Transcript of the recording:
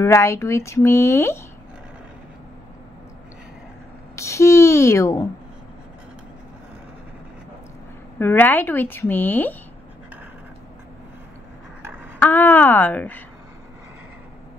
Write with me Q. Write with me R.